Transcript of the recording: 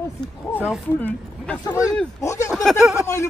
C'est un fou lui. Regarde sa valise. Regarde la tête comment il est.